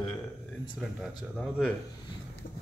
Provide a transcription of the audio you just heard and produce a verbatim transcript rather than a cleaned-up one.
Incident ஆச்சு. அதாவது.